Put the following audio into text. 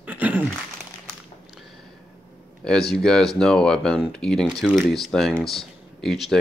As you guys know, I've been eating two of these things each day.